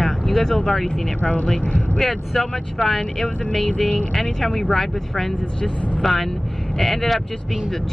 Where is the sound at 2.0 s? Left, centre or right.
Centre.